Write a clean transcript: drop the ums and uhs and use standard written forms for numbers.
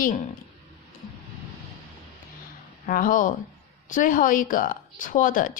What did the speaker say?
然后最后一个错的。